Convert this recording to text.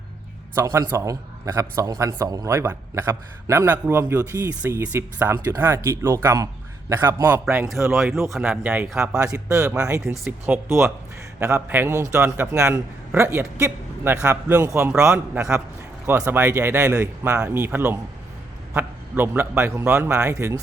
2,200นะครับ2,200 วัตต์นะครับน้ำหนักรวมอยู่ที่ 43.5 กิโลกรัมนะครับหม้อแปลงเทอร์ลอยลูกขนาดใหญ่ capacitor มาให้ถึง 16 ตัวนะครับแผงวงจรกับงานละเอียดกริบนะครับเรื่องความร้อนนะครับก็สบายใจได้เลยมามีพัดลมระบายความร้อนมาให้ถึง